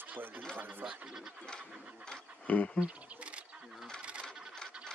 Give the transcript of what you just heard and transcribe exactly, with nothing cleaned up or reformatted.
Puede clarify. Mm-hmm. You know?